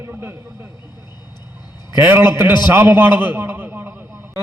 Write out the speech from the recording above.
കേരളത്തിന്റെ ശാപമാണത്.